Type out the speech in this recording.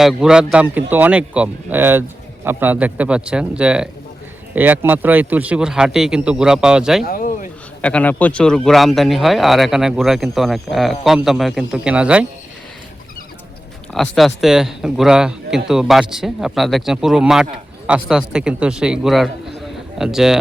ঘোড়ার দাম কিন্তু অনেক কম। আপনারা দেখতে পাচ্ছেন যে এই একমাত্র এই তুলসীপুর হাটেই কিন্তু ঘোড়া পাওয়া যায়। এখানে প্রচুর ঘোড়া আমদানি হয়, আর এখানে ঘোড়া কিন্তু অনেক কম দামে কিন্তু কেনা যায়। আস্তে আস্তে ঘোড়া কিন্তু বাড়ছে। আপনারা দেখছেন পুরো মাঠ আস্তে আস্তে কিন্তু সেই ঘোড়ার যে।